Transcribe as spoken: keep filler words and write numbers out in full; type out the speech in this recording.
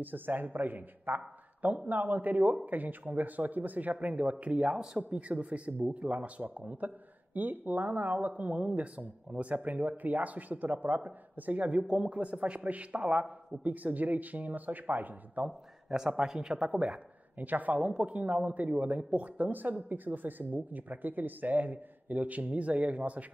Isso serve pra gente, tá? Então, na aula anterior, que a gente conversou aqui, você já aprendeu a criar o seu pixel do Facebook lá na sua conta. E lá na aula com o Anderson, quando você aprendeu a criar sua estrutura própria, você já viu como que você faz para instalar o pixel direitinho nas suas páginas. Então, essa parte a gente já está coberta. A gente já falou um pouquinho na aula anterior da importância do pixel do Facebook, de para que que ele serve, ele otimiza aí as nossas